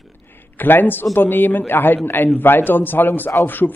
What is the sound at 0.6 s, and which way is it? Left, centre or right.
Speech, left.